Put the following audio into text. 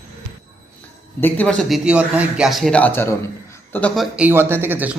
দেখতে পাচ্ছ দ্বিতীয় অধ্যায় গ্যাসের আচরণ। তো দেখো এই অধ্যায় থেকে যে